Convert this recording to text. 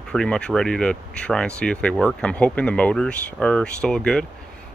Pretty much ready to try and see if they work. I'm hoping the motors are still good.